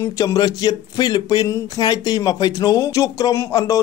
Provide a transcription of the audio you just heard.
ជម្រើសជាតិហ្វីលីពីនថ្ងៃទី20ធ្នូជួបក្រុមឥណ្ឌូ។